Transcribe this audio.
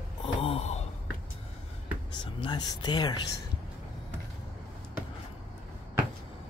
Oh, some nice stairs.